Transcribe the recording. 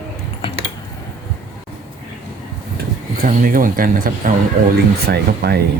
ครั้งนี้ก็เหมือนกันนะครับ เอา O-ring ใส่เข้าไป